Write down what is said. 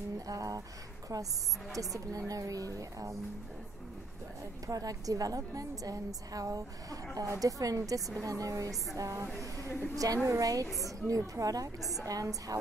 Cross-disciplinary product development and how different disciplinaries generate new products and how